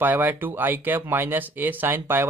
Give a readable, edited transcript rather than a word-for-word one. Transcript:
pi by 2 i cap minus a sine pi.